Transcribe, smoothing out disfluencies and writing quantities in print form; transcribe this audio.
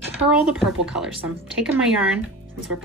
Purl the purple color. So I'm taking my yarn, since we're